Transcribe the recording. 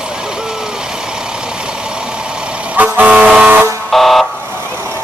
(no speech)